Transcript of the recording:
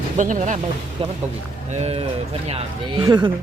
เบิ่งกันก็ได้เพื่อมันตกอีก เออเพิ่นยามดิ